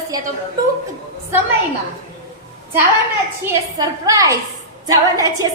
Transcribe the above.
તો ટૂંક સમયમાં જવાના છીએ, સરપ્રાઈઝ જવાના છીએ.